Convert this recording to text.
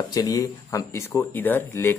अब चलिए हम इसको इधर लेकर।